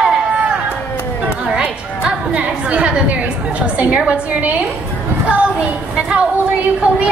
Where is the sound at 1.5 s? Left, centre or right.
Centre.